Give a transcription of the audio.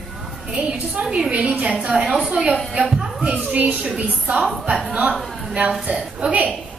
Okay, you just want to be really gentle, and also your puff pastry should be soft but not melted. Okay.